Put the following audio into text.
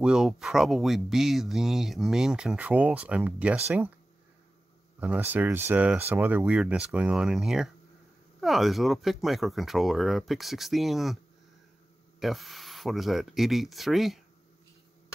Will probably be the main controls, I'm guessing. Unless there's some other weirdness going on in here. Oh, there's a little PIC microcontroller, PIC 16 F, what is that, 883?